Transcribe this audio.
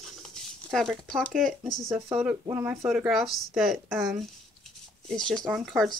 Fabric pocket. This is a photo, one of my photographs that is just on cardstock.